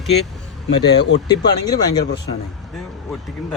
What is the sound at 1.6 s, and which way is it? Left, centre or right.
Speech, centre.